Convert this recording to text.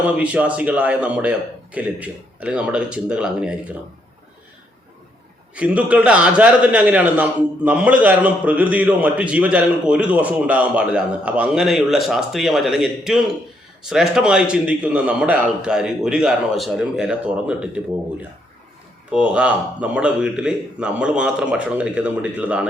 വിശ്വാസികളായ നമ്മുടെയൊക്കെ ലക്ഷ്യം, അല്ലെങ്കിൽ നമ്മുടെ ചിന്തകൾ അങ്ങനെയായിരിക്കണം. ഹിന്ദുക്കളുടെ ആചാരം തന്നെ അങ്ങനെയാണ്. നമ്മൾ കാരണം പ്രകൃതിയിലോ മറ്റു ജീവജാലങ്ങൾക്കോ ഒരു ദോഷവും ഉണ്ടാകാൻ പാടില്ല എന്ന്. അപ്പോൾ അങ്ങനെയുള്ള ശാസ്ത്രീയമായിട്ട് അല്ലെങ്കിൽ ഏറ്റവും ശ്രേഷ്ഠമായി ചിന്തിക്കുന്ന നമ്മുടെ ആൾക്കാർ ഒരു കാരണവശാലും ഇല തുറന്നിട്ടിട്ട് പോകില്ല. പോകാം, നമ്മുടെ വീട്ടിൽ നമ്മൾ മാത്രം ഭക്ഷണം കഴിക്കുന്നതിന് വേണ്ടിയിട്ടുള്ളതാണ്.